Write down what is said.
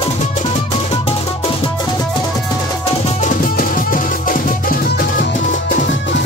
(no speech)